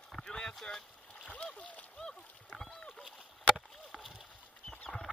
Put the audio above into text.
Julianne's turn.